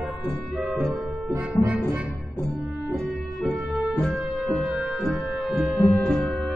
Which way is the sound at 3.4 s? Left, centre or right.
Centre.